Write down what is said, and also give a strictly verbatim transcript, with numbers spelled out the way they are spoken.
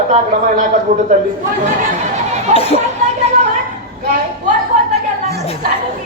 टाकला माझ्या नाकात बोट चालली. कोणता गेला? कोणता गेला होय? काय? कोण कोणता गेला?